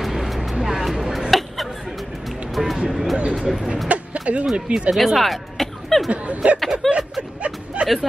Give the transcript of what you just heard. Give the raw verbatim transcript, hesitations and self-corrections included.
I just want a piece. I don't want It's hot. It's